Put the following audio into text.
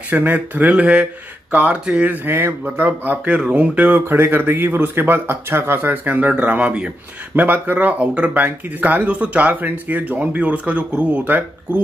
Action है, thrill है, car chase हैं, मतलब आपके रोंगटे खड़े कर देगी। फिर उसके बाद अच्छा खासा इसके अंदर ड्रामा भी है। मैं बात कर रहा हूँ आउटर बैंक की। कहानी दोस्तों चार फ्रेंड्स की है, जॉन भी और उसका जो क्रू होता है, क्रू।